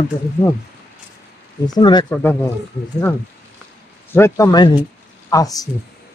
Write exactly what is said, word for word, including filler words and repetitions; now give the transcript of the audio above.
Da znam. Nisam rekao da ne znam. Sve to meni asno.